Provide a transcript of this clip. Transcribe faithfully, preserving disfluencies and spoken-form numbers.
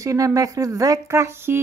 Είναι μέχρι δέκα χιλιάδες.